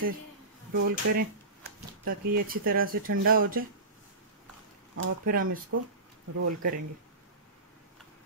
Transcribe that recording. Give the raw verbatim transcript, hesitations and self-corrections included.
Role करें ताकि ये अच्छी तरह से ठंडा हो जाए और फिर हम इसको रोल करेंगे।